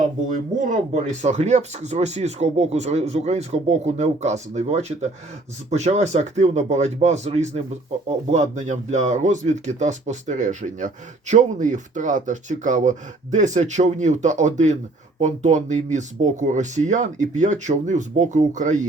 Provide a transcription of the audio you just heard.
Там були Муром, Борисоглєбськ з російського боку, з українського боку не вказано. І ви бачите, почалася активна боротьба з різним обладнанням для розвідки та спостереження. Човни, втрата ж цікаво, 10 човнів та один понтонний міст з боку росіян і 5 човнів з боку України.